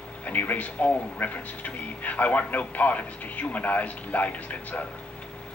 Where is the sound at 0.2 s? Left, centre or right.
Left.